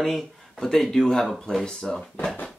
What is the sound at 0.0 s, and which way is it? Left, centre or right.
Speech, centre.